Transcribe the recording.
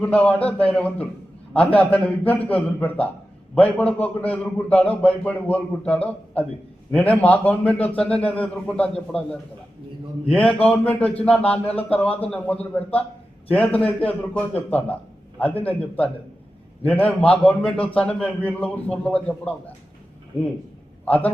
వాడే ధైర్యవంతుడు. అంటే అతని విజ్ఞతకు వదిలిపెడతా. భయపడుకోకుండా ఎదుర్కొంటాడో, భయపడి కోరుకుంటాడో అది. నేనే మా గవర్నమెంట్ వస్తానే నేను ఎదుర్కొంటాను చెప్పడం లేదు కదా. ఏ గవర్నమెంట్ వచ్చినా 4 నెలల తర్వాత నేను మొదలు పెడతా, చేతనైతే ఎదుర్కొని చెప్తాను. అది నేను చెప్తాను. నేనే మా గవర్నమెంట్ వస్తానే మేము వీరులు సూర్లు అని చెప్పడం లే. అతను.